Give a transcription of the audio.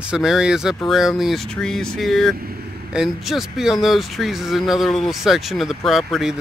Some areas up around these trees here, and just beyond those trees is another little section of the property.